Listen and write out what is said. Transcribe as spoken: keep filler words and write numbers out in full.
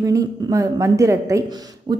மந்திரத்தை.